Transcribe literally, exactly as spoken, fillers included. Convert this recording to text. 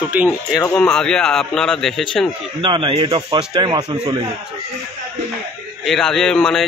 Shooting এরকম আগে আপনারা দেখেছেন কি? না না, এটা ফার্স্ট টাইম আসানসোলে হচ্ছে। এর আগে মানে।